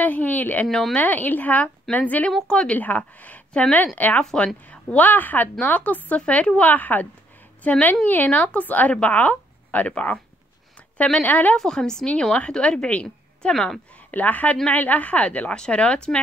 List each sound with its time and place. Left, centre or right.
0.0 s speech: left
0.7 s speech: centre
0.9 s speech: left
2.4 s speech: centre
2.7 s speech: left
3.2 s a sound: left
3.7 s speech: left
11.2 s speech: left
11.5 s speech: centre
14.1 s speech: left